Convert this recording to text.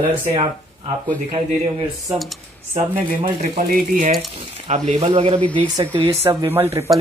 Colour से आपको दिखाई दे रहे होंगे, सब में विमल 888 ही है। आप लेबल वगैरह भी देख सकते हो, ये सब विमल